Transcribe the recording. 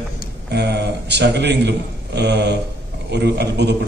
ശകലമെങ്കിലും ഒരു അത്ഭുതപ്പെടുത്തി.